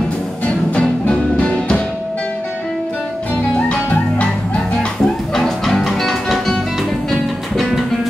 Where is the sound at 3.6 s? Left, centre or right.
Left.